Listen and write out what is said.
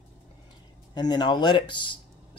And then I'll let it